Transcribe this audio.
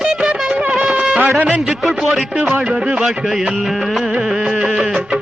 நெஞ்சமல்ல. அட நெஞ்சுக்குள் போரிட்டு வாழ்வது வாழ்க்கையல்ல.